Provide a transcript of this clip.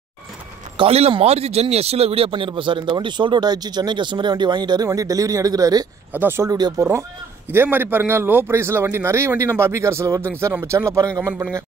காலையில் Maruti gen எஸ்ஸில் video பண்ணியிருப்போம் sir. இந்த வண்டி சோல்ட் அவுட் ஆயிடுச்சு. சென்னை கஸ்டமரே வண்டி வாங்கிட்டாரு, வண்டி டெலிவரி எடுக்கிறாரு. அதான் சோல்டு வீடியோ போடுறோம். இதே மாதிரி பாருங்கள், லோ ப்ரைஸில் வண்டி நிறைய வண்டி நம்ம அபி கார்ஸில் வருதுங்க சார். நம்ம சேனலில் பாருங்கள், கமெண்ட் பண்ணுங்கள்.